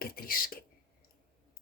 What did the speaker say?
Трішки.